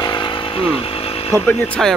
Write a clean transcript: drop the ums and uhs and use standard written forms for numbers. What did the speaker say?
Pumping your tire.